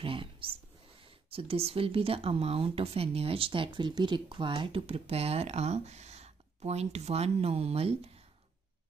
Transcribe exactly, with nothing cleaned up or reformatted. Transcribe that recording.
Grams. So this will be the amount of N A O H that will be required to prepare a zero point one normal.